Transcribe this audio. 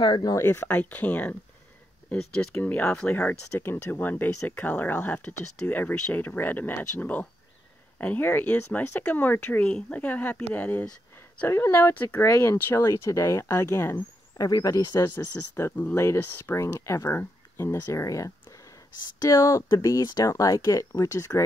Cardinal if I can. It's just going to be awfully hard sticking to one basic color. I'll have to just do every shade of red imaginable. And here is my sycamore tree. Look how happy that is. So even though it's gray and chilly today, again, everybody says this is the latest spring ever in this area. Still, the bees don't like it, which is great.